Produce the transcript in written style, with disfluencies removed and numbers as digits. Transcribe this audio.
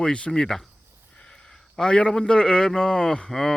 있습니다. 여러분들.